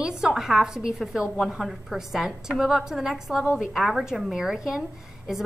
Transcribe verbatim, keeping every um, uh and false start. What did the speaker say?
Needs don't have to be fulfilled one hundred percent to move up to the next level. The average American is